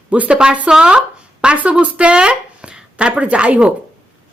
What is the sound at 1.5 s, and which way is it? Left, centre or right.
Speech, right.